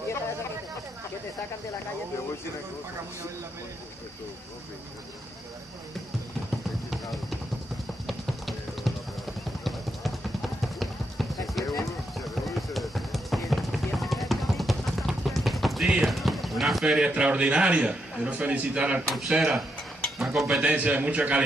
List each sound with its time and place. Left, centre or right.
6.9 s a sound: centre
8.1 s music: centre
10.6 s run: centre
12.4 s music: centre
16.1 s run: centre
16.8 s a man's voice: centre
19.0 s speech: centre
19.3 s a man's voice: centre
20.2 s a sound: centre
20.6 s a man's voice: centre